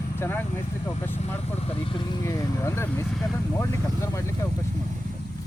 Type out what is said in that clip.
ಚೆನ್ನಾಗಿ ಮೇಯ್ಸ್ಲಿಕ್ಕೆ ಅವಕಾಶ ಮಾಡಿಕೊಡ್ತಾರೆ. ಈ ಕಡೆ ಹಿಂಗೆ ಅಂದರೆ ಮೇಯ್ಸ್ಲಿಕ್ಕೆ ಅಂದ್ರೆ ನೋಡ್ಲಿಕ್ಕೆ, ಅಬ್ಸರ್ವ್ ಮಾಡಲಿಕ್ಕೆ ಅವಕಾಶ ಮಾಡಿಕೊಡ್ತಾರೆ.